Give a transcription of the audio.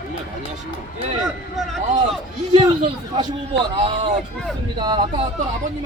정말 많이 하신 것 같아요. 예. 아, 이재훈 선수 45번. 아, 좋습니다. 아까 어떤 아버님.